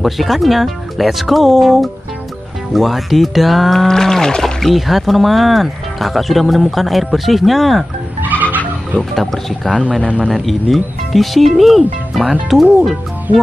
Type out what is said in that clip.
Bersihkannya. Let's go. Wadidaw, lihat teman-teman, kakak sudah menemukan air bersihnya. Yuk kita bersihkan mainan-mainan ini di sini. Mantul.